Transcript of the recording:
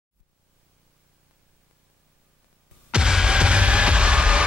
(no speech)